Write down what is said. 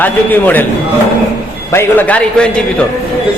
রাজকীয় মডেল ভাই, এগুলো গাড়ি কয় ইঞ্চির ভিতর?